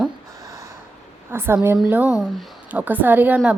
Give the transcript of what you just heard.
ఆ సమయంలో ఒకసారిగా నా.